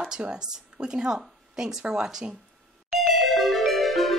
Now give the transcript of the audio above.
To us. We can help. Thanks for watching.